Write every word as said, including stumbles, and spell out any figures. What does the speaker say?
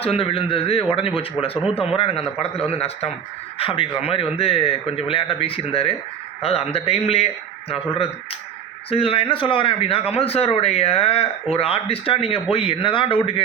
வந்து விழுந்தது, உடஞ்சி போச்சு போல். ஸோ நூற்றம்பது ரூபா எனக்கு அந்த படத்தில் வந்து நஷ்டம் அப்படின்ற மாதிரி வந்து கொஞ்சம் விளையாட்டாக பேசியிருந்தார். அதாவது அந்த டைம்லேயே நான் சொல்கிறது. ஸோ இதில் நான் என்ன சொல்ல வரேன் அப்படின்னா, கமல் சாரோடைய ஒரு ஆர்டிஸ்ட்டாக நீங்கள் போய் என்ன தான் டவுட்டு.